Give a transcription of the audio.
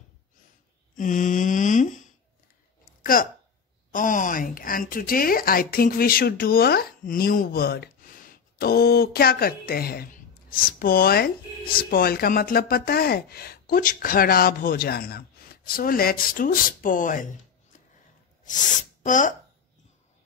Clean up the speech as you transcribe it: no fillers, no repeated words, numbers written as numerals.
N, K, oink. And today I think we should do a new word. तो क्या करते हैं? Spoil. Spoil का मतलब पता है? कुछ खराब हो जाना. So let's do spoil. Sp.